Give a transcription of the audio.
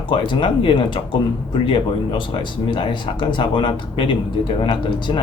애정관계는 조금 불리해 보이는 요소가 있습니다. 사건 사고나 특별히 문제되거나 그렇지는.